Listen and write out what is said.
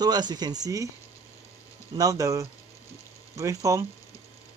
So as you can see, now the waveform.